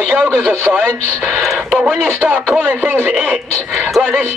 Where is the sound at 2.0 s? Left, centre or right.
Right.